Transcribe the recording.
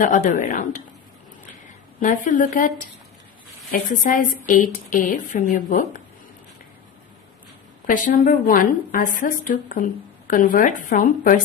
The other way around. Now if you look at exercise 8A from your book, question number 1 asks us to convert from